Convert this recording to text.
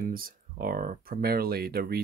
Are primarily the reason.